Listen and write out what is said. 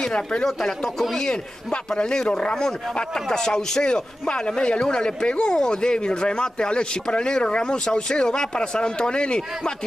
La pelota, la tocó bien, va para el negro Ramón, ataca Saucedo, va a la media luna, le pegó débil remate Alexis para el negro Ramón Saucedo, va para Zarantonelli, va.